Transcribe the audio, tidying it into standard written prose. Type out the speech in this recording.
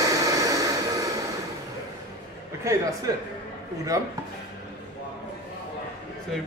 Okay, that's it. All done. So